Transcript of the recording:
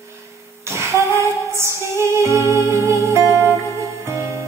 겠지.